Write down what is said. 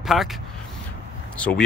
Pack. So we